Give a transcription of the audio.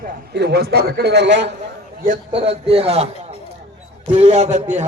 ಇಲ್ಲಿ ಹೊಸದಾದ ಕಡೆದಲ್ಲ, ಎತ್ತರ ದೇಹ, ತಿಳಿಯಾದ ದೇಹ.